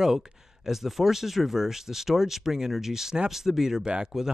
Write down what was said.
As the force is reversed, the stored spring energy snaps the beater back with a